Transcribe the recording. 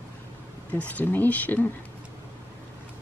Destination.